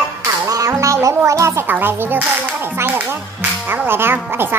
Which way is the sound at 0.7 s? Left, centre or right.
Right.